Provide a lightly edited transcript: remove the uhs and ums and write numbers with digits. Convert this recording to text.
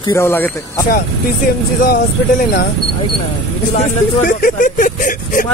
फिरावं लागत आहे. अच्छा, PCMCचा हॉस्पिटल आहे ना. ऐक ना, मी तुला आणलं, तुला.